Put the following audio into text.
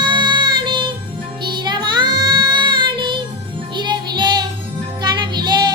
கீரவாணி இரவிலே கனவிலே.